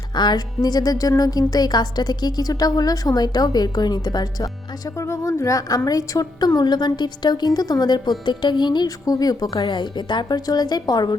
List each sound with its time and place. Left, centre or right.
0.2 s a woman's voice: left
4.9 s a woman's voice: left